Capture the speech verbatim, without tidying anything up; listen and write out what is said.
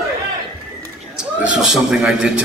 This was something I did to